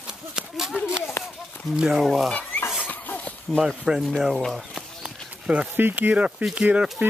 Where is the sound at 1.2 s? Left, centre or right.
Left.